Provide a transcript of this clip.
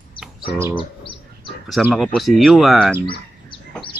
So, kasama ko po si Yuan.